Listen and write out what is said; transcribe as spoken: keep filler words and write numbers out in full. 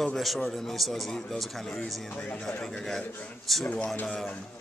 Little bit shorter than me, so it's, those are kind of easy. And then you know, I think I got two on um,